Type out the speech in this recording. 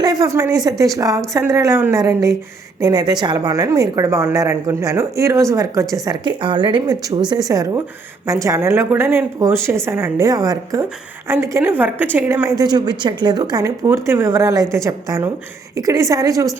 Life of money Satish vlogs. అందరూ ఎలా ఉన్నారండి? నేనైతే చాలా బాగున్నాను, మీరు కూడా బాగున్నారు అనుకుంటున్నాను. ఈరోజు వర్క్ వచ్చేసరికి ఆల్రెడీ మీరు చూసేశారు, మన ఛానల్లో కూడా నేను పోస్ట్ చేశానండి ఆ వర్క్. అందుకని వర్క్ చేయడం అయితే చూపించట్లేదు, కానీ పూర్తి వివరాలు అయితే చెప్తాను. ఇక్కడ ఈ శారీ చూస్తున్నారు.